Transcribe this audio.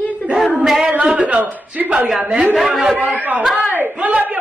Years ago. That's mad long ago. She probably got mad on her phone. Right. Pull up your